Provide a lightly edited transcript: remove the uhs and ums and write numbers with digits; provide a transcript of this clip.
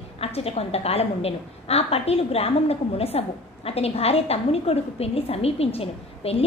అచ్చట కొంతకాలం ఉండెను. ఆ పటేలు గ్రామంనకు మునసబు. అతని భార్య తమ్ముని కొడుకు పెళ్లి సమీపించెను. పెళ్లి.